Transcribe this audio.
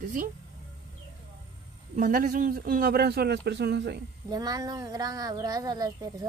¿Sí? Mándales un abrazo a las personas ahí. Le mando un gran abrazo a las personas.